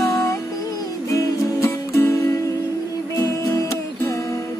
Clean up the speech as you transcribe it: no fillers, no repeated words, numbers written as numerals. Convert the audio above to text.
देवी।